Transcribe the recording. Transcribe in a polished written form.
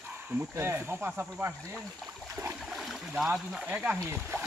Tem muito É, vamos passar por baixo dele. Cuidado, é garreiro.